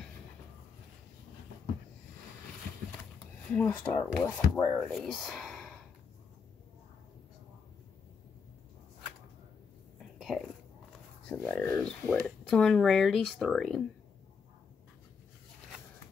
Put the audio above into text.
I'm going to start with rarities. Okay, so there's what's on Rarities 3.